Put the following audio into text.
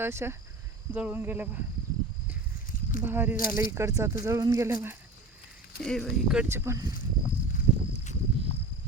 अशा जळून गेल्या बा. भारी झालं इकडचं आता जळून गेलं बा. हे बा इकडचे पण.